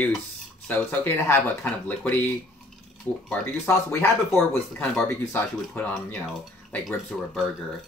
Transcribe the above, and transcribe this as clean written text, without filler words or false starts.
Juice. So it's okay to have a kind of liquidy barbecue sauce. What we had before was the kind of barbecue sauce you would put on, you know, like ribs or a burger.